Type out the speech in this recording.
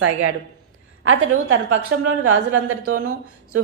సాగాడు. అతడు తన పక్షంలోని రాజులందరితోనూ.